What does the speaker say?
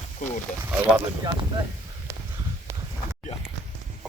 Kurde. Ale ładny był.